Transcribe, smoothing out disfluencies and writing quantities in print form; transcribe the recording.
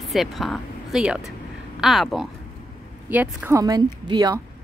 Separiert. Aber jetzt kommen wir.